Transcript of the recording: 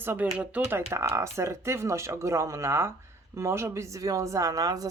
Sobie, że tutaj ta asertywność ogromna może być związana ze